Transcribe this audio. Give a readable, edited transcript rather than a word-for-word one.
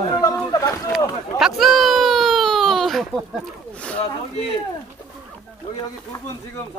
박수! 자, 여기 두 분 지금.